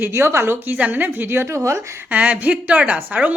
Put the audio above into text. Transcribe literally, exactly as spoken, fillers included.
ভিডিঅ' পালোঁ, কি জানেনে? ভিডিঅ'টো হ'ল ভিক্টৰ দাস আৰু।